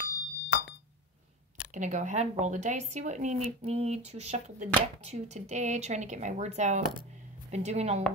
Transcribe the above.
Gonna go ahead, roll the dice, see what we need to shuffle the deck to today. Trying to get my words out. Been doing a